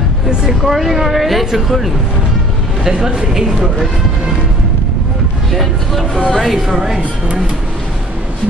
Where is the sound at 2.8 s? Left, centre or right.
Centre.